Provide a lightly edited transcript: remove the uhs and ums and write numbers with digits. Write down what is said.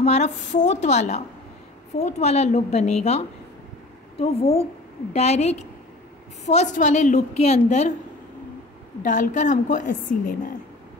हमारा फोर्थ वाला लूप बनेगा, तो वो डायरेक्ट फर्स्ट वाले लूप के अंदर डालकर हमको SC लेना है।